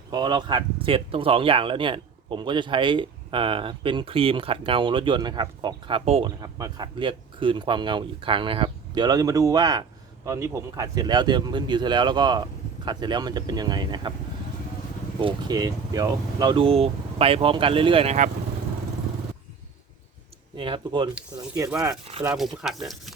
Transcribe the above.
พอเราขัดเสร็จทั้งสองอย่างแล้วเนี่ย ผมก็จะใช้ เป็นครีมขัดเงารถยนต์นะครับของคาโป้นะครับมาขัดเรียกคืนความเงาอีกครั้งนะครับ เดี๋ยวเราจะมาดูว่าตอนนี้ผมขัดเสร็จแล้วเตรียมพื้นผิวเสร็จแล้วแล้วก็ขัดเสร็จแล้วมันจะเป็นยังไงนะครับ โอเค เดี๋ยวเราดูไปพร้อมกันเรื่อยๆนะครับ นี่ครับทุกคนสังเกตว่าเวลาผมขัดเนี่ย